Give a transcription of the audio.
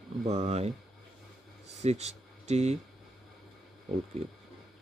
By 60 whole cube.